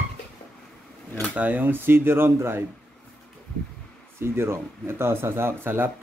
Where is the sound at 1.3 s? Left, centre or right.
Right.